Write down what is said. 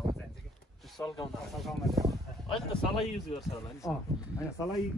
चाहिन्छ कि। त्यो सल्काउन। सल्काउन। अहिले त सलाई युज गर्छ होला नि। होइन, सलाई।